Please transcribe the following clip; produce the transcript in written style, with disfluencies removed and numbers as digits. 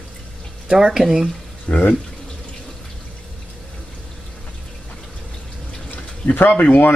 Darkening. Good. You probably want